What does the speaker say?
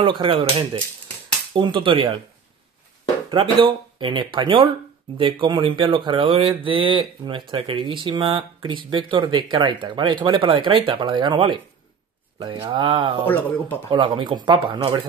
Los cargadores, gente. Un tutorial rápido, en español, de cómo limpiar los cargadores de nuestra queridísima Kriss Vector de Krytac, ¿vale? Esto vale para la de Krytac, para la de GA no vale. La de GA... O la comí con papa. O la comí con papa, ¿no? A ver.